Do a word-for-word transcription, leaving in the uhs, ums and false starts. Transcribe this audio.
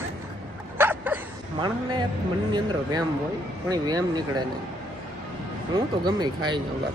માણસને એક મનની અંદર વેમ હોય, પણ એ વેમ નીકળે નહીં. હું તો ગમે ઈ ખાઈ જાઉં.